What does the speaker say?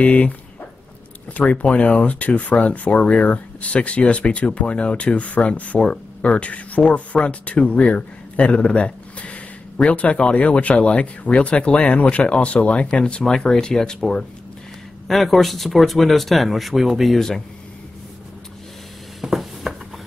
3.0, 2 front, 4 rear, 6 USB 2.0, 2 front, 4 or 4 front, 2 rear. Realtek audio, which I like, Realtek LAN, which I also like, and it's a micro ATX board. And of course it supports Windows 10, which we will be using.